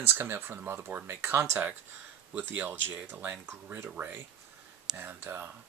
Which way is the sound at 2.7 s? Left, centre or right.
Right.